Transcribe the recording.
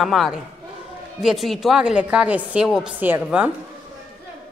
Mare. Viețuitoarele care se observă.